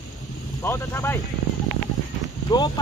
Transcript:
बहुत अच्छा भाई। 2।